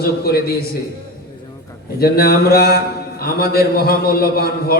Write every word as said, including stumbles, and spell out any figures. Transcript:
সুযোগ করে দিয়েছে। এই জন্য আমরা আমাদের মহামূল্যবান ভোট।